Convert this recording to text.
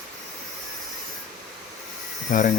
பாருங்க.